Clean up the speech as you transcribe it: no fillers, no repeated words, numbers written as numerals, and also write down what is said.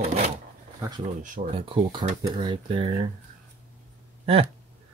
At all. It's actually really short. That cool carpet right there. Eh.